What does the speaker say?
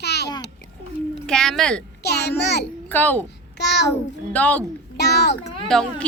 Cat. Camel. Camel. Cow. Cow. Dog. Dog. Donkey.